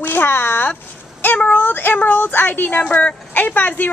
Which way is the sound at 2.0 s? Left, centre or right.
Left.